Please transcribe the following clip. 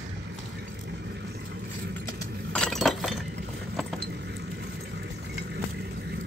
(no speech)